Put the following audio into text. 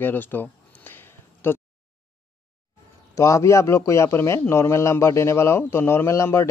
गया दोस्तों। तो अभी आप लोग को यहाँ पर मैं नॉर्मल नंबर देने वाला हूँ। तो नॉर्मल नंबर।